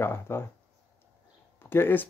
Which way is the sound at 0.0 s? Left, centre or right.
Left.